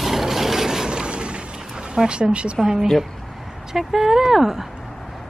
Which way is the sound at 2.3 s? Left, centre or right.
Right.